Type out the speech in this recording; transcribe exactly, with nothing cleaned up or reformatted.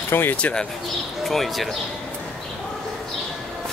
终于进来了，终于进来了。